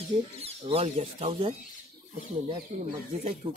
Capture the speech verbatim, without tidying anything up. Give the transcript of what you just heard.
ये royal guest house है, उसमें लेफ्ट में मस्जिद है। क्योंकि।